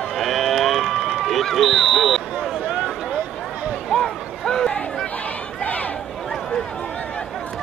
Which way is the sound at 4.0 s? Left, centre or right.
Centre.